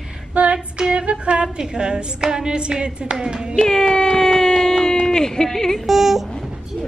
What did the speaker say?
Let's give a clap because Gunner's here today. Yay!